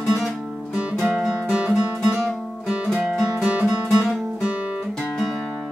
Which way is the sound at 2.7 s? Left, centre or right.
Centre.